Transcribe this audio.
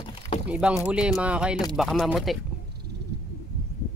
Ibang huli mga kailog, baka mamuti.